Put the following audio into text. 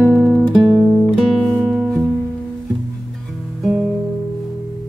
(no speech)